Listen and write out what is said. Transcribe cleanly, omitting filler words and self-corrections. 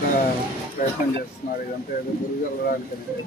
ప్రయత్నం చేస్తున్నారు. ఇదంతా ఏదో బురద చల్లడానికి.